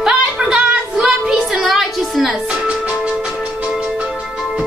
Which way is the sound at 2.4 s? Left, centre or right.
Right.